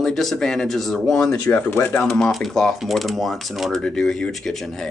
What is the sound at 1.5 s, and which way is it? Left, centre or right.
Speech, left.